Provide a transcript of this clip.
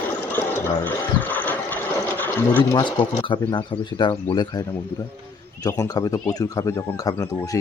আর নদীর মাছ কখন খাবে না খাবে সেটা বলে খায় না বন্ধুরা। যখন খাবে তো প্রচুর খাবে, যখন খাবে না তো বসেই।